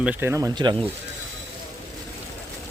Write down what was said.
Best అయినా మంచి రంగు.